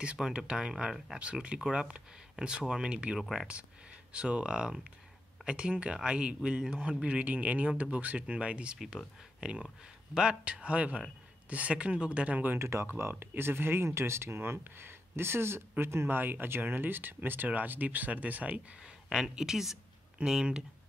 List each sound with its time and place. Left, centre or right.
0.2 s speech: centre
1.2 s a man's voice: right
3.2 s speech: centre
4.1 s a man's voice: right
12.5 s speech: right
12.9 s speech: right
16.2 s speech: right
19.0 s speech: centre